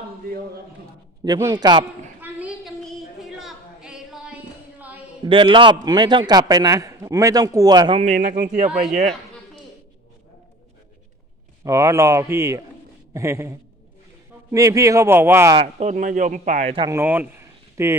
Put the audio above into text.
อย่าเพิ่งกลับ ทางนี้จะมีที่รอบไอ้รอย เดินรอบไม่ต้องกลับไปนะ ไม่ต้องกลัวเขามีนักท่องเที่ยวไปเยอะ อ๋อรอพี่ นี่พี่เขาบอกว่าต้นมะยมป่ายทางโน้นที่